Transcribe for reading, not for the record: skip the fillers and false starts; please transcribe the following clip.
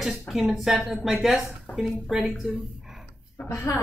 Just came and sat at my desk, getting ready to.